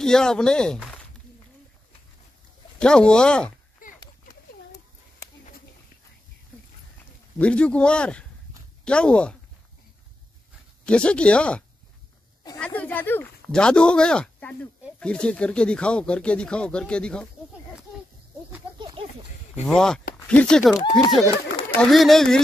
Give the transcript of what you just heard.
किया आपने? क्या हुआ बिरजू कुमार, क्या हुआ? कैसे किया? जादू जादू जादू हो गया। जादू। फिर से करके दिखाओ, करके दिखाओ, करके दिखाओ। ऐसे करके, ऐसे करके, ऐसे। वाह, फिर से करो, फिर से करो। अभी नहीं।